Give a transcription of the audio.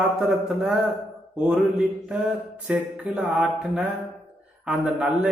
பாத்திரத்தில் 1 லிட்டர் செக்கில் ஆட்டின அந்த நல்ல.